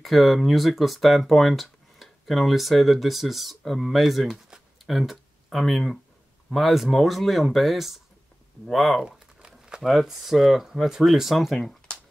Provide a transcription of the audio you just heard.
Musical standpoint, I can only say that this is amazing. And I mean, Miles Mosley on bass, wow, that's really something.